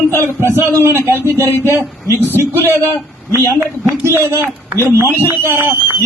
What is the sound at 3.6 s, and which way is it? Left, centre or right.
A woman's voice, right.